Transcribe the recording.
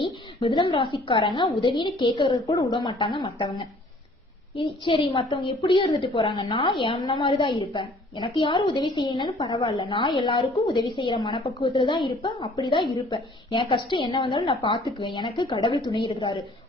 மிதுனம் ராசிக்காரங்க உதவின்னு கேட்கறது கூட விட மாட்டாங்க மத்தவங்க. சரி, மத்தவங்க எப்படியோ இருந்துட்டு போறாங்க, நான் என்ன மாதிரிதான் இருப்பேன், எனக்கு யாரும் உதவி செய்யலன்னு பரவாயில்ல, நான் எல்லாருக்கும் உதவி செய்யற மனப்பக்குவத்துலதான் இருப்பேன், அப்படிதான் இருப்பேன், என் கஷ்டம் என்ன வந்தாலும் நான் பாத்துக்குவேன், எனக்கு கடவுள் துணை இருக்கிறாரு.